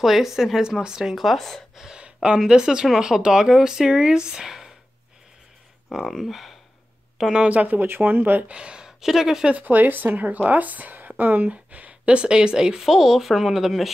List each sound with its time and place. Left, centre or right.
0.0 s speech: centre
1.1 s speech: centre
1.8 s speech: centre
6.0 s speech: centre
7.4 s a woman's voice: right
7.8 s speech: right; by 9.5 s centre
9.6 s a woman's voice: right
11.4 s speech: right; by 13.9 s centre